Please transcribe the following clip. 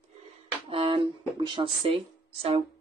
We shall see. So.